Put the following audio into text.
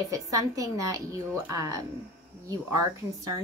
If it's something that you are concerned